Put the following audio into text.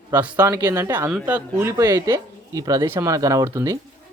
ప్రస్తుతానికి ఏంటంటే అంతా కూలిపోయి అయితే ఈ ప్రదేశం మనకు కనబడుతుంది.